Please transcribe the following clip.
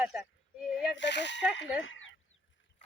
आता एकदा डोस टाकलं.